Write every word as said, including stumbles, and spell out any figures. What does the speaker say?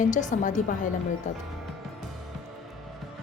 यांच्या समाधी पाहायला मिळतात.